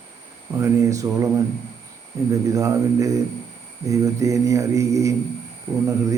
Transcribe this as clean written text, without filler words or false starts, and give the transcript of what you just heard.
മകനെ സോളമൻ, നിന്റെ പിതാവിന്റെ ദൈവത്തെ നീ അറിയുകയും പൂർണ്ണ.